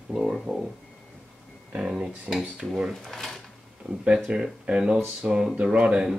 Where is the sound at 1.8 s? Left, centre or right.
Centre.